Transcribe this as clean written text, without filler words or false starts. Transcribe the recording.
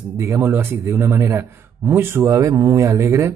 Digámoslo así, de una manera muy suave, muy alegre.